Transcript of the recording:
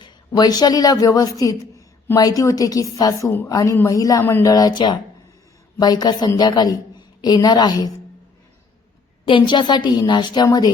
वैशालीला व्यवस्थित माहिती होते की सासू आणि महिला मंडळाच्या बायका संध्याकाळी येणार आहेत. त्यांच्यासाठी नाश्त्यामध्ये.